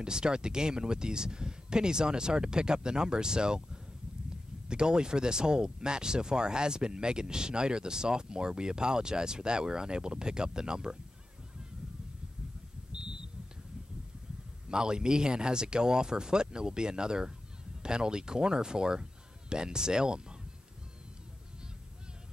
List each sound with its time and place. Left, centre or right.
0.0 s speech: right
12.9 s a sound: right
14.7 s speech: right